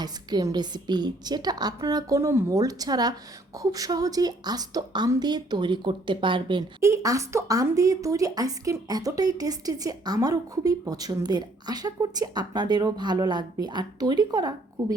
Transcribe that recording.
Ice cream recipe, যেটা আপনারা কোনো মোল্ড ছাড়া খুব সহজেই আস্ত আম দিয়ে তৈরি করতে পারবেন। এই আস্ত আম দিয়ে তৈরি আইসক্রিম এতটাই টেস্টি যে আমারও খুবই পছন্দের। আশা করছি আপনাদেরও ভালো লাগবে আর তৈরি করা খুবই।